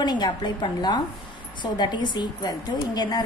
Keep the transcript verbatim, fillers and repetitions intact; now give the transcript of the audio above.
நீங்கள் அப்ளை பண்ணலாம். So that is equal to இங்கே என்ன?